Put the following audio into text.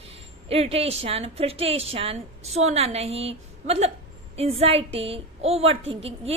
Irritation, frustration, सोना नहीं, मतलब anxiety, over thinking, ये।